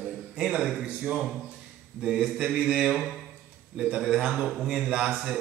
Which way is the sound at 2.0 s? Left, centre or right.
Centre.